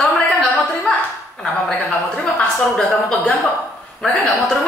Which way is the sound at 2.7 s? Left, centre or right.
Centre.